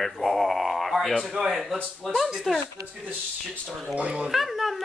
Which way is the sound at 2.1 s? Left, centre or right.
Centre.